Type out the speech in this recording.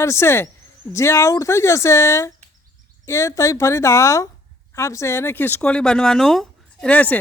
કરશે. જે આઉટ થઈ જશે એ તઈ ફરી દાવ આપશે, એને ખિસકોલી બનવાનું રહેશે.